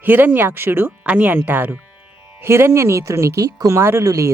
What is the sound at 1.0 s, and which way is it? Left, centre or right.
Speech, centre.